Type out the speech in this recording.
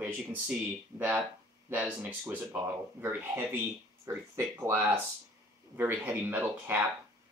As you can see, that is an exquisite bottle. Very heavy, very thick glass, very heavy metal cap.